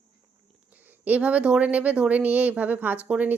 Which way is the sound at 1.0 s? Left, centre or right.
Right.